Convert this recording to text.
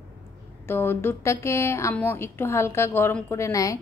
তো দুধটাকে আম্মু একটু হালকা গরম করে নেয়।